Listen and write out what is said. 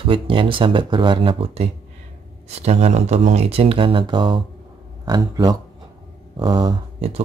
Switchnya ini sampai berwarna putih. Sedangkan untuk mengizinkan atau unblock itu.